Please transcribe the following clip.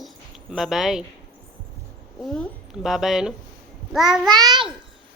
బాబాయ్. బాబాయ్ అను. బాబాయ్.